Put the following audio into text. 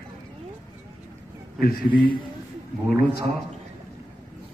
पृथ्वी गोलो छ।